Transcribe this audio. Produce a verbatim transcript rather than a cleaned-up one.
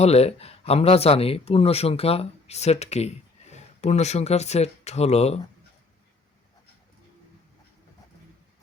তাহলে আমরা জানি পূর্ণ সংখ্যা সেট কি। পূর্ণ সংখ্যার সেট হলো।